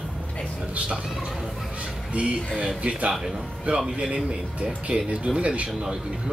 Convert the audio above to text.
Allo Stato di vietare, no? Però mi viene in mente che nel 2019, quindi prima